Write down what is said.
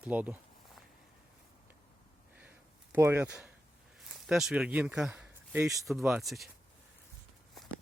Плоду. Поряд теж віргінка H120.